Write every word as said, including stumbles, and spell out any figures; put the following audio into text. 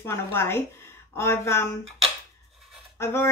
One away. I've um I've already.